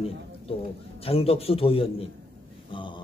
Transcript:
또 장덕수 도의원님,